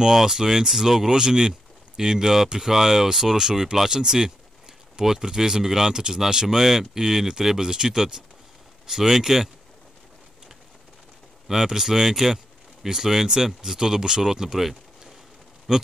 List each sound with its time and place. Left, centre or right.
0.0 s speech: centre
11.4 s speech: centre